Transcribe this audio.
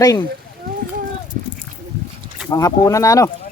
Rin. Manghapunan na ano.